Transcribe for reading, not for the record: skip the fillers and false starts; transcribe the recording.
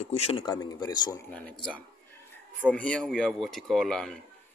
Question coming very soon in an exam. From here we have what we call